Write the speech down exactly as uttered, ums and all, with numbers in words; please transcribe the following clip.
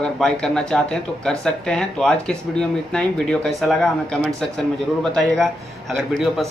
अगर बाई करना चाहते हैं तो कर सकते हैं। तो आज के इस वीडियो में इतना ही। वीडियो कैसा लगा हमें कमेंट सेक्शन में जरूर बताइएगा। अगर वीडियो पसंद।